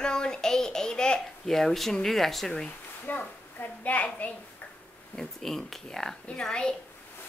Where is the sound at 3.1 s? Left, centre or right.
Left.